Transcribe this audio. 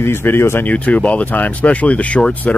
These videos on YouTube all the time, especially the shorts that